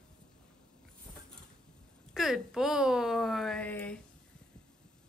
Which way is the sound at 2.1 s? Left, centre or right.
Centre.